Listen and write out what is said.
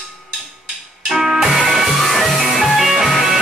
(no speech)